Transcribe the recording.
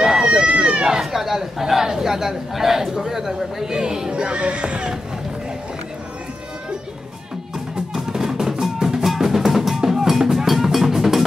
Adalɛ. Adalɛ. Adalɛ.